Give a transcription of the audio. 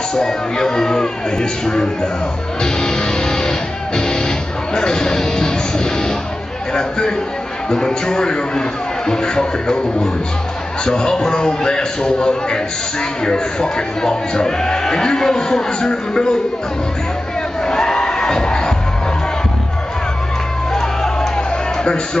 Song we ever wrote in the history of Down. Matter of fact, I'm pretty sure. And I think the majority of you would fucking know the words. So help an old asshole out and sing your fucking lungs out. And you motherfuckers here in the middle, I love you. Oh God, I love you. Next song.